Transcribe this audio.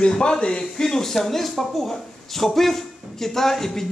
Він падає, кинувся вниз папуга, схопив кита і підняв.